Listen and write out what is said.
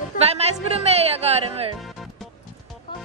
Vai mais pro meio agora, amor.